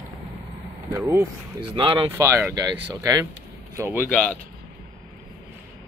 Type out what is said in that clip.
The roof is not on fire, guys, okay? So we got